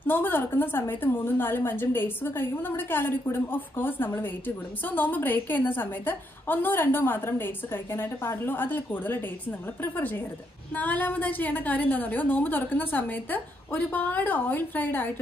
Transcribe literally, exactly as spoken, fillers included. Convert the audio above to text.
നോമ്പ് തുറക്കുന്ന സമയത്ത് മൂന്നും നാലും അഞ്ചും ഡേറ്റ്സ് ഒക്കെ കഴിക്കുമ്പോൾ നമ്മുടെ കാലറി കൂടും, ഓഫ് കോഴ്സ് നമ്മൾ വെയിറ്റ് കൂടും. സോ നോമ്പ് ബ്രേക്ക് ചെയ്യുന്ന സമയത്ത് ഒന്നോ രണ്ടോ മാത്രം ഡേറ്റ്സ് കഴിക്കാനായിട്ട് പാടുള്ളൂ. അതിൽ കൂടുതൽ ഡേറ്റ്സ് നിങ്ങൾ പ്രിഫർ ചെയ്യരുത്. നാലാമതായി ചെയ്യേണ്ട കാര്യം എന്താണെന്ന് അറിയോ? നോമ്പ് തുറക്കുന്ന സമയത്ത് ഒരുപാട് ഓയിൽ ഫ്രൈഡ് ആയിട്ടുള്ള